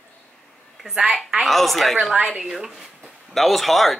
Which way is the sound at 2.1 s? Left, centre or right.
Centre.